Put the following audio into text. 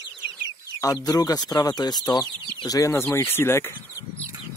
A druga sprawa to jest to, że jedna z moich silek